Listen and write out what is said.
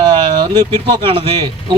வந்து பிற்போக்கானது.